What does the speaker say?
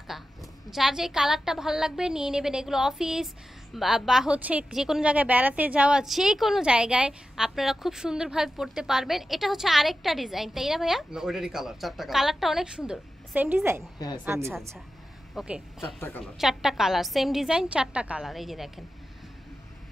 যার যে কালারটা ভালো লাগবে নিয়ে নেবেন। এগুলো অফিস বা হচ্ছে যে কোনো জায়গায় বেড়াতে যাওয়া, যে কোনো জায়গায় আপনারা খুব সুন্দরভাবে পড়তে পারবেন। এটা হচ্ছে আরেকটা ডিজাইন, তাই না ভাইয়া? না, ওইটারই কালার, চারটা কালার। কালারটা অনেক সুন্দর, সেম ডিজাইন। হ্যাঁ, সেম। আচ্ছা, ওকে, চারটা কালার, চারটা colour, same design, চারটা কালার। এই যে দেখেন।